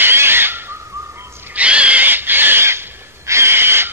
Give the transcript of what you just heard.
(no speech)